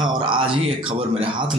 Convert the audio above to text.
और आज ही एक खबर मेरे हाथ।